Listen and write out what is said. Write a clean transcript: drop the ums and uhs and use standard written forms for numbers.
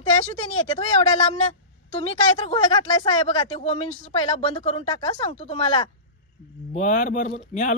त्याशिवाय त्यांनी येते तो एवढ्या लांबनं. तुम्ही काय तर घोळ घातलाय साहेब. बघा, ते होम मिनिस्टर पहिला बंद करून टाका, सांगतो तुम्हाला. बर बर बर, मी आलो.